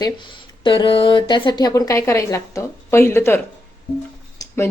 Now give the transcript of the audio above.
तर त्यासाठी आपण काय करायला लागतं, पहिलं तर.